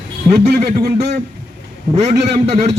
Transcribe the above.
ముద్దులు పెట్టుకుంటూ రోడ్ల వెంట నడుచు.